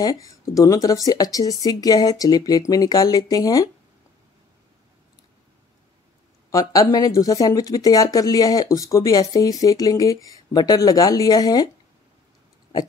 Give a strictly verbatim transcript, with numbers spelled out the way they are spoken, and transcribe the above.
तो दोनों तरफ से अच्छे से सिक गया है। चलिए प्लेट में निकाल लेते हैं। और अब मैंने दूसरा सैंडविच भी तैयार कर लिया है, उसको भी ऐसे ही सेक लेंगे। बटर लगा लिया है।